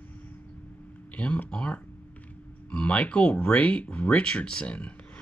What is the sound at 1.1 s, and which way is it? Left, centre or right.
Speech, left.